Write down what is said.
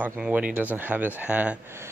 Woody doesn't have his hat.